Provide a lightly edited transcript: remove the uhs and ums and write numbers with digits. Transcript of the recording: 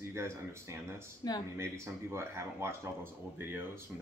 Do you guys understand this? No. I mean, maybe some people that haven't watched all those old videos from the